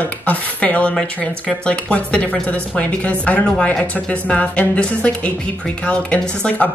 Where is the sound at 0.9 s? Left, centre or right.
Centre.